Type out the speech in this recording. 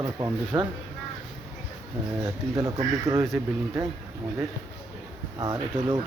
Foundation তিনতলা complete করা হয়েছে বিল্ডিংটা আমাদের। আর এটা হলো।